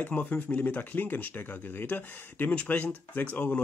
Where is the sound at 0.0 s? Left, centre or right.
Centre.